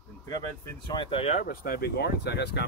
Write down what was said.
Une très belle finition intérieure, parce que c'est un Bighorn, ça reste quand